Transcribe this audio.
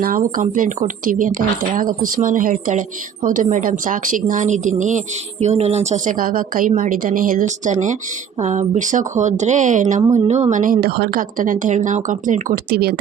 ನಾವು ಕಂಪ್ಲೇಂಟ್ ಕೊಡ್ತೀವಿ ಅಂತ ಹೇಳ್ತಾಳೆ. ಆಗ ಕುಸುಮಾನು ಹೇಳ್ತಾಳೆ, ಹೌದು ಮೇಡಮ್, ಸಾಕ್ಷಿಗೆ ನಾನಿದ್ದೀನಿ, ಇವನು ನನ್ನ ಸೊಸೆಗಾಗ ಕೈ ಮಾಡಿದ್ದಾನೆ, ಹೆದರ್ಸ್ತಾನೆ, ಬಿಡ್ಸೋಕೆ ಹೋದರೆ ನಮ್ಮನ್ನು ಮನೆಯಿಂದ ಹೊರಗೆ ಹಾಕ್ತಾನೆ ಅಂತ ಹೇಳಿ ನಾವು ಕಂಪ್ಲೇಂಟ್ ಕೊಡ್ತೀವಿ ಅಂತ.